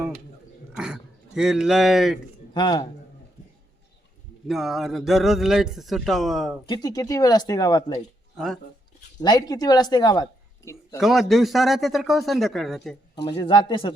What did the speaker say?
हे लाईट. दररोज लाईट सुटावं. किती किती वेळ असते गावात लाईट? हा? लाईट किती वेळ असते गावात? कवा दिवसा राहते तर कवा संध्याकाळी राहते. म्हणजे जाते.